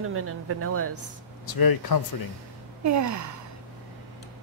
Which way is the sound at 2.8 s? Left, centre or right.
Right.